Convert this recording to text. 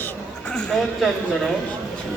সচন্দন।